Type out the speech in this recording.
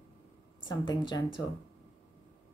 Something gentle.